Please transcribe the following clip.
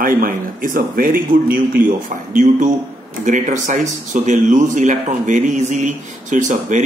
I minus is a very good nucleophile due to greater size, so they lose electron very easily. So it's a very